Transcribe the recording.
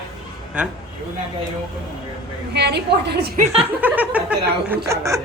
હે? એવું ના કઈ, એવું પણ હેરી પોટર છે. અત્યારે આવું ચાલે.